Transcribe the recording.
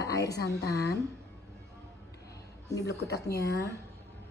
Air santan. Ini blekutaknya.